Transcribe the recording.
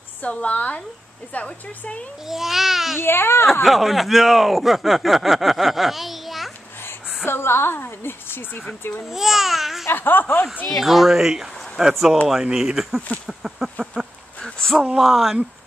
Salon? Is that what you're saying? Yeah. Yeah. Oh no. Yeah. Salon. She's even doing the Yeah. Oh dear. Great. That's all I need. Salon.